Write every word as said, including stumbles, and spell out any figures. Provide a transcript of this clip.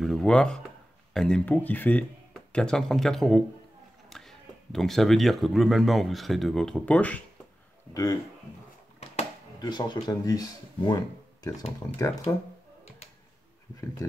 De le voir, un impôt qui fait quatre cent trente-quatre euros. Donc ça veut dire que globalement, vous serez de votre poche de deux cent soixante-dix moins quatre cent trente-quatre. Je fais le calcul.